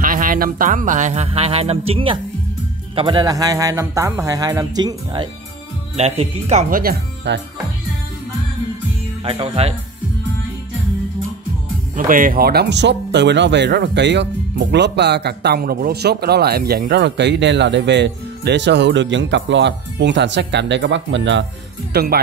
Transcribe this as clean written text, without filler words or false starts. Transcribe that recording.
2258 và 2259 nha. Cặp ở đây là 2258 và 2259. Đấy. Đẹp thì kín công hết nha. Đây. Đây các bạn thấy. Nó về họ đóng xốp từ bên nó về rất là kỹ, một lớp cạc tông rồi một lớp xốp, cái đó là em dặn rất là kỹ, nên là để về để sở hữu được những cặp loa vuông thành sát cạnh để các bác mình trưng bày.